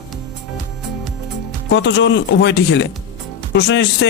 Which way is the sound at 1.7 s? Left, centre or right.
Left.